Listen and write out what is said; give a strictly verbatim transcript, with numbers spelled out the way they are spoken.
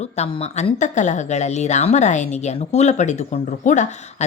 ತಮ್ಮ ಅಂತಃಕಲಹಗಳಲ್ಲಿ ರಾಮರಾಯನಿಗೆ ಅನುಕೂಲ ಪಡೆದುಕೊಂಡರೂ ಕೂಡ.